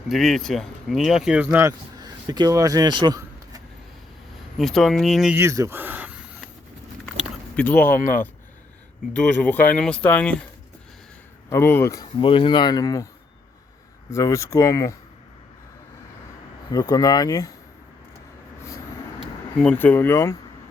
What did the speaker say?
Дивіться, ніяких ознак, таке враження, що ніхто на ній не їздив. Підлога в нас дуже в охайному стані. Рулик в оригінальному заводському виконанні з мультирулем.